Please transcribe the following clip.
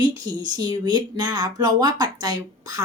วิถีชีวิตนะคะเพราะว่าปัจจัยภ